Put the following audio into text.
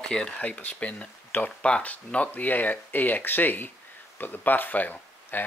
Arcade Hyperspin.bat, not the EXE, but the bat file.